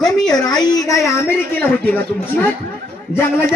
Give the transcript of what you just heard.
कमी आहे. आई काय अमेरिकेला होती का तुमची? जंगलाच्या.